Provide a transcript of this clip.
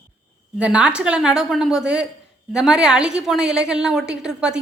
இந்த நாற்றுகளை நடவு பண்ணும்போது இந்த மாதிரி அழுகி போன இலைகள்லாம் ஒட்டிக்கிட்டு இருக்கு.